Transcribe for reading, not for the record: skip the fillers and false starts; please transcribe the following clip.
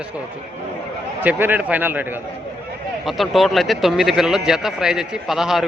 చేసుకోవచ్చు. చెప్పిన rate final rate కాదు. మొత్తం టోటల్ అయితే 9 పిల్లలు. జత ప్రైజ్ వచ్చి 16.